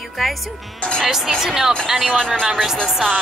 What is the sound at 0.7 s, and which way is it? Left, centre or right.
Speech, centre.